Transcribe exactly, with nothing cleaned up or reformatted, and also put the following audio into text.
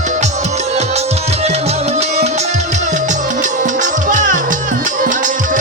আমারে ভাবলি কেন? আব্বা। আমি।